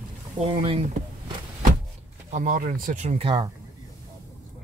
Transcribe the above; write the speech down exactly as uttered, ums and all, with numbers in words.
Owning a modern Citroen car.